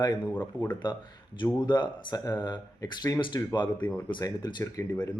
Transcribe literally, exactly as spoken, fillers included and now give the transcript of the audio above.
എന്ന് ഉറപ്പുകൊടുത്ത ജൂത എക്സ്ട്രീമിസ്റ്റ് വിഭാഗത്തെയും അവർക്ക് സൈന്യത്തിൽ ചേർക്കേണ്ടി വരുന്നു.